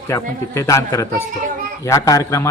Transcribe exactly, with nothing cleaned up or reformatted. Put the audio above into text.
ते आपण तिथे दान करत असतो. या कार्यक्रमात.